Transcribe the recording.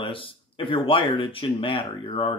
If you're wired, it shouldn't matter. You're already